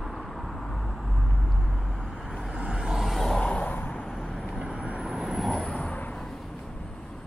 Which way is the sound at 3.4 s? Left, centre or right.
Left.